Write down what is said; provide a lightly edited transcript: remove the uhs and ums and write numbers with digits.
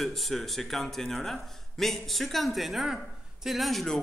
Ce container-là. Mais ce container, tu sais, là, je le